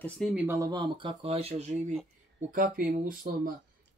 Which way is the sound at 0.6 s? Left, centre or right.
Right.